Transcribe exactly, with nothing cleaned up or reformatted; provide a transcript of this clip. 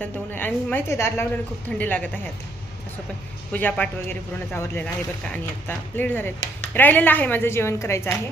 ऊन आहे आणि माहिती आहे, दार लावलं खूप थंडी लागत आहे आता. असं पण पूजापाठ वगैरे पूर्णच आवरलेलं आहे बरं का. आणि आता लेट झाले, राहिलेलं आहे माझं जेवण करायचं आहे.